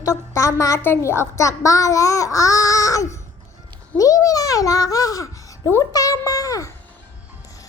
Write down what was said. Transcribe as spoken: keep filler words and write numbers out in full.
ต้องตามมาจะหนีออกจากบ้านแล้วอ้าย หนีไม่ได้หรอกอะหนูตามมา